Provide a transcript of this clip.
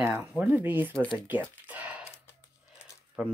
Now, one of these was a gift from